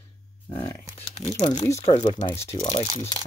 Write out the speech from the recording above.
All right, these cards look nice too. I like these.